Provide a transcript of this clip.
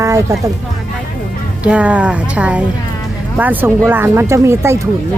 ก็ต้อง ใต้ถุน จ้าใช่ บ้านทรงโบราณมันจะมีใต้ถุน